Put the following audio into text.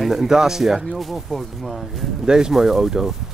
Een Dacia. Ik ga nu ook wel foto's maken. Deze mooie auto.